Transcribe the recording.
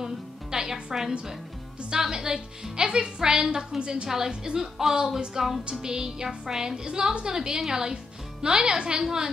That you're friends with. Does that make, like, every friend that comes into your life isn't always going to be your friend, isn't always going to be in your life. 9 out of 10 times.